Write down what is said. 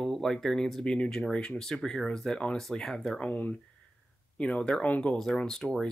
Like there needs to be a new generation of superheroes that honestly have their own, you know, their own goals, their own stories.